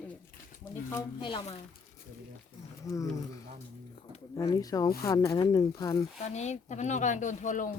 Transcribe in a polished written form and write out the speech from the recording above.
อื่นเหมือนที่เขาให้เรามา อืม อันนี้2,000อันนั้น1,000 ตอนนี้ไทยบ้านนอกกำลังโดนทัวร์ลง